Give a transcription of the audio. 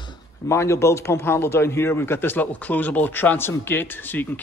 Manual bilge pump handle down here. We've got this little closable transom gate so you can